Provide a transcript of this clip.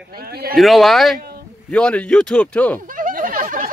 You know why? You're on the YouTube too.